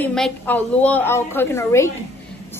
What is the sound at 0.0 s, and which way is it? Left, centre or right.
A woman's voice, centre.